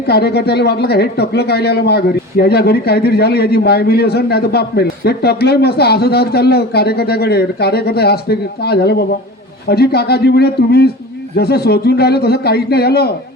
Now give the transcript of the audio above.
कार्यकर्त्याला वाटलं का हे टकलं काय आलं माझ्या घरी, याच्या घरी काहीतरी झालं, याची माय मिली असेल नाही तर बाप मेला. ते टकलंही मस्त असं झालं चाललं कार्यकर्त्याकडे. कार्यकर्ता हसते की काय झालं बाबा. अजी काकाजी म्हणजे तुम्ही जसं सोचून राहिले तसं काहीच नाही झालं.